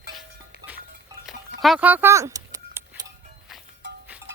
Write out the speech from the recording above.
เคาะเคาะเคาะ